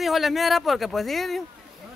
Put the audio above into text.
Dijo la mera, porque pues sí, dijo.